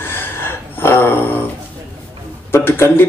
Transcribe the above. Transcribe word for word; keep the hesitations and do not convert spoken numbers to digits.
But கண்டிப்பாக.